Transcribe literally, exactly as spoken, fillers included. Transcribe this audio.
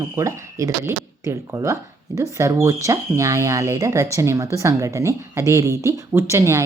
ಕೂಡ ಇದರಲ್ಲಿ ತಿಳ್ಕೊಳ್ಳುವ. ಇದು ಸರ್ವೋಚ್ಚ ನ್ಯಾಯಾಲಯದ ರಚನೆ ಮತ್ತು ಸಂಘಟನೆ. ಅದೇ ರೀತಿ ಉಚ್ಚ ನ್ಯಾಯ.